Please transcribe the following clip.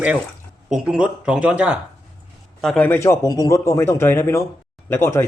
ml ผงปรุงรส2ช้อนชา ถ้าใครไม่ชอบผงปรุงรสก็ไม่ต้องใส่นะพี่น้อง แล้วก็ใส่